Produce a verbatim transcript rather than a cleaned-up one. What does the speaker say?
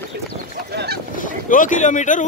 दो किलोमीटर।